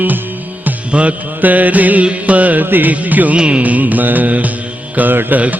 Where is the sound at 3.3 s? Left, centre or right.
Right.